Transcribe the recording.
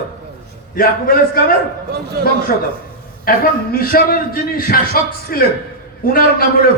ইয়াকুব আলাইহিস সালামের বংশধর। এখন মিশরের যিনি শাসক ছিলেন উনার নাম হলো